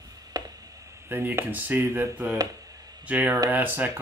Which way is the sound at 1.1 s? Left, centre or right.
Right.